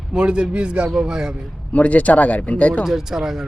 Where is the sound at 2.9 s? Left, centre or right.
Centre.